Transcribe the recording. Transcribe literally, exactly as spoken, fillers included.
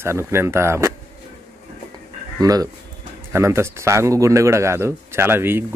అనుకునేంత ఉండదు, అనంత స్ట్రాంగ్ గుండె కూడా కాదు, చాలా వీక్.